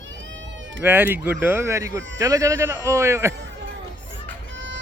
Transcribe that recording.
Very good, very good. चलो, चलो, चलो। ओए, ओए।